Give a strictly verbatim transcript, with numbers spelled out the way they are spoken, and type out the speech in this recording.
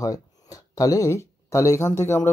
হয়। তাহলে এই তাহলে এখান থেকে আমরা।